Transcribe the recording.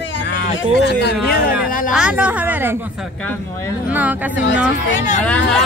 Ah, no, a ver. Con sarcasmo, él. No, casi no. Nada.